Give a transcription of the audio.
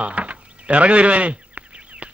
ഇറങ്ങി തിരുമേനി.